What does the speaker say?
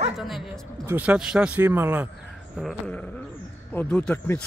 I doneli smo to. Do sad šta si imala od utakmica?